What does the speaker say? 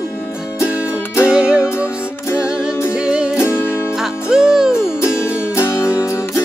Werewolves in London. Ah, ooh.